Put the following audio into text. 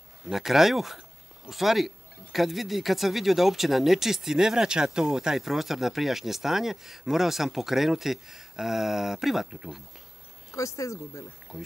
Na kraju, u stvari, kad sam vidio da općina ne čisti, ne vraća taj prostor na prijašnje stanje, morao sam pokrenuti privatnu tužbu. Koju ste izgubili? Koju